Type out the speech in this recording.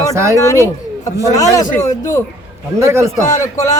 కానీ కులాలు అసలు వద్దు. అందరూ కలుస్తాం. కులాలు.